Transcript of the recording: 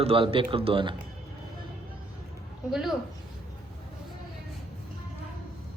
દો, હાલ પેક કરી દો આને. ગુલુ.